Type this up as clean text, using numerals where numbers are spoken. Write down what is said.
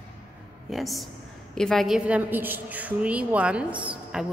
Yes, if I give them each 3 ones, I